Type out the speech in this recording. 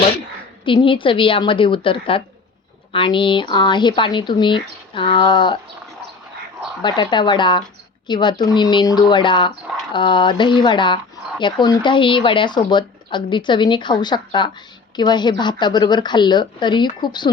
तिन्ही चवी यामध्ये उतरतात. आणि हे पाणी तुम्ही बटाटा वडा किंवा तुम्ही मेंदूवडा, दहीवडा या कोणत्याही वड्यासोबत अगदी चवीने खाऊ शकता किंवा हे भाताबरोबर खाल्लं तरीही खूप सुंदर.